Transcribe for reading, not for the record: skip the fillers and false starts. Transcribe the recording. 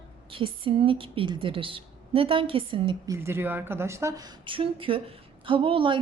Kesinlik bildirir. Neden kesinlik bildiriyor arkadaşlar? Çünkü hava olayları